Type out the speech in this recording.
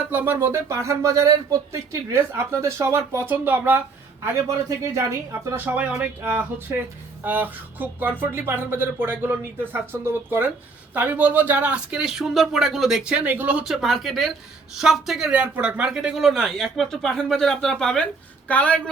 লম্বার মধ্যে পাঠান বাজারের প্রত্যেকটি ড্রেস আপনাদের সবার পছন্দ, আমরা আগে পরে থেকেই জানি। আপনারা সবাই অনেক হচ্ছে খুব কমফোর্টলি পাঠান বাজারের প্রোডাক্টগুলো নিতে স্বাচ্ছন্দ্য বোধ করেন। তো আমি বলবো, যারা আজকের এই সুন্দর প্রোডাক্টগুলো দেখছেন, এগুলো হচ্ছে মার্কেটের সব থেকে রেয়ার প্রোডাক্ট। মার্কেটে এগুলো নাই, একমাত্র পাঠান বাজারে আপনারা পাবেন। কালারগুলো।